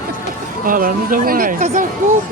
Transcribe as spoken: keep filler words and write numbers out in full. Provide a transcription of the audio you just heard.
Алла, ну давай. Казав.